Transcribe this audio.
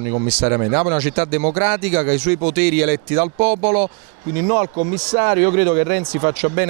I commissariamenti. Napoli è una città democratica che ha i suoi poteri eletti dal popolo, quindi no al commissario. Io credo che Renzi faccia bene.